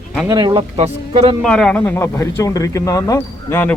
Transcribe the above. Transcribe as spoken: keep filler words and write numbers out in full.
അങ്ങനെയുള്ള തസ്കരന്മാരാണ് നിങ്ങളെ ഭരിച്ചുകൊണ്ടിരിക്കുന്നതെന്ന് ഞാൻ.